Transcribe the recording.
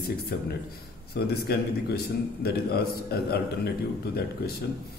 6 subnet. So this can be the question that is asked as alternative to that question.